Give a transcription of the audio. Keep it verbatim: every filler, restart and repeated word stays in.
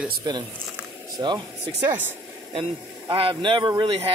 It spinning. So, success. And I have never really had.